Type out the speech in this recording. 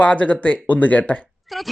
വാചകത്തെ ഒന്ന് കേട്ടെ.